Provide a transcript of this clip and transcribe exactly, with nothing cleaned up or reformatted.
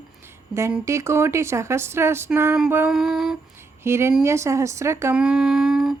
దంటికోటి సహస్రస్నాభం హిరణ్యసహస్రకం.